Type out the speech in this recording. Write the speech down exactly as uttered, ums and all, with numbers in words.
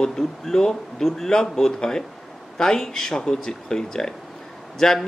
ও দুর্লভ দুর্লভ বোধ হয় তাই সহজ হয়ে যায়। যা।